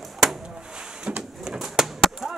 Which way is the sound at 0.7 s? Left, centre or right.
Centre.